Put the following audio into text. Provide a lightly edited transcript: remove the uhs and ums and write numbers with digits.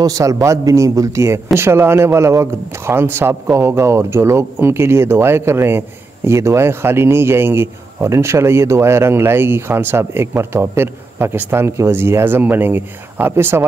100 साल बाद भी नहीं भूलती है। इंशाअल्लाह आने वाला वक्त खान साहब का होगा और जो लोग उनके लिए दुआएं कर रहे हैं ये दुआएं खाली नहीं जाएंगी और इंशाअल्लाह ये दुआएं रंग लाएगी। खान साहब एक मरतबा फिर पाकिस्तान के वज़ीर आज़म बनेंगे। आप इस।